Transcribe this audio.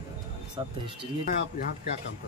सब तो हिस्ट्री। आप यहाँ क्या काम?